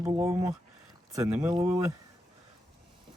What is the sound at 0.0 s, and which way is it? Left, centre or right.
Speech, centre.